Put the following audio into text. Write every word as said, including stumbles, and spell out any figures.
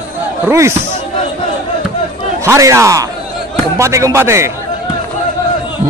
Ruiz. Harina. Kumbate, kumbate.